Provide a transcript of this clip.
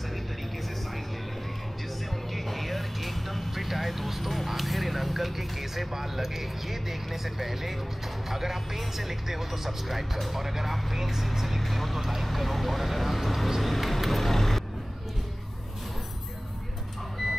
सही तरीके से साइज ले लेते हैं जिससे उनके हेयर एकदम फिट आए। दोस्तों, आखिर इन अंकल के कैसे बाल लगे ये देखने से पहले अगर आप पेन से लिखते हो तो सब्सक्राइब करो, और अगर आप पेंसिल से लिखते हो तो लाइक करो, और अगर आप से लिखते हो तो।